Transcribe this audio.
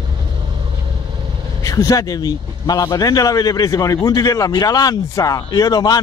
Scusatemi, ma la patente l'avete presa con i punti della Miralanza? Io domando.